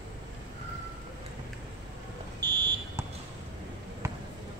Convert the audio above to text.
(no speech)